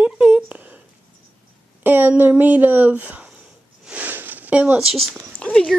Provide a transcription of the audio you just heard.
And they're made of, and let's just figure.